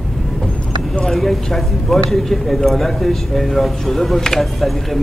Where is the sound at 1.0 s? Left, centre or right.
Centre.